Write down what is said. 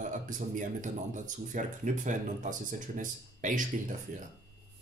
Ein bisschen mehr miteinander zu verknüpfen, und das ist ein schönes Beispiel dafür.